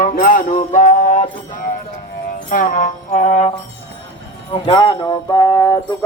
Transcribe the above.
Dnyanoba Tukaram, Dnyanoba.